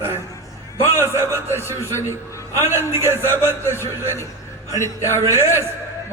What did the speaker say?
बाळासाहेबांचा शिवसैनिक, आनंद दिघे साहेबांचा शिवसैनिक. आणि त्यावेळेस.